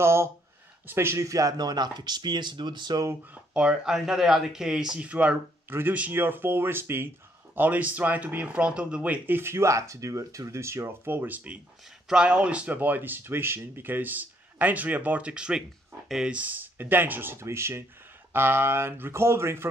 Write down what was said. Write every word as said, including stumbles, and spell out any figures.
Especially if you have not enough experience to do so, or another other case, if you are reducing your forward speed, always try to be in front of the wind if you have to do it to reduce your forward speed. Try always to avoid this situation, because entering a vortex ring is a dangerous situation, and recovering from